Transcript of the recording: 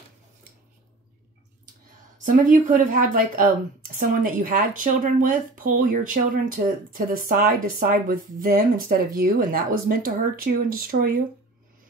Some of you could have had like someone that you had children with pull your children to the side, to side with them instead of you, and that was meant to hurt you and destroy you.